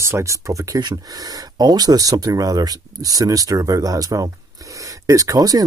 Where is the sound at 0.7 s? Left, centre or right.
Right.